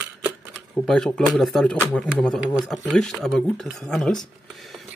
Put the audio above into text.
Wobei ich auch glaube, dass dadurch auch irgendwann mal was abbricht, aber gut, das ist was anderes.